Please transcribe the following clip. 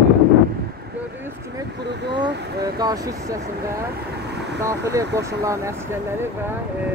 Gördüyünüz kimi Kruqun qarşı hissəsində daxili qoşunların əsgərləri və